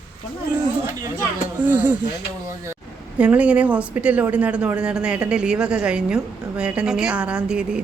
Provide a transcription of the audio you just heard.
ഞങ്ങളിങ്ങനെ ഹോസ്പിറ്റലിൽ ഓടി നടന്ന് ഓടി നടന്ന് ഏട്ടന്റെ ലീവൊക്കെ കഴിഞ്ഞു. അപ്പോൾ ഏട്ടൻ ഇനി 6-ാം തീയതി.